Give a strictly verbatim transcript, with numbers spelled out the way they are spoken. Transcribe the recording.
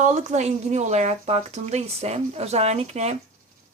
Sağlıkla ilgili olarak baktığımda ise özellikle